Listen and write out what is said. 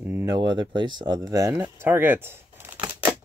No other place other than Target.